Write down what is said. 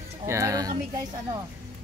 Oh, meron kami guys, ano,